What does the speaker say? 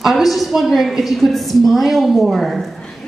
I was just wondering if you could smile more.